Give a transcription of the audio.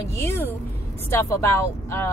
You stuff about